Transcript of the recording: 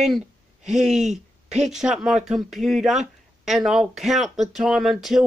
He picks up my computer and I'll count the time until